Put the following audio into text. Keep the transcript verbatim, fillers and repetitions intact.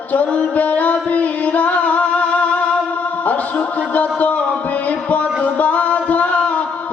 চলবে অবিরাম, আসুক যত বিপদ বাধা।